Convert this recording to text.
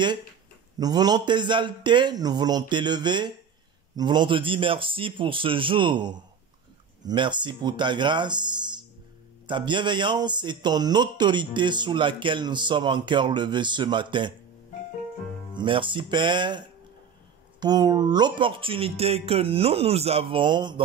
Nous voulons t'exalter, nous voulons t'élever, nous voulons te dire merci pour ce jour. Merci pour ta grâce, ta bienveillance et ton autorité sous laquelle nous sommes en cœur levé ce matin. Merci Père pour l'opportunité que nous nous avons.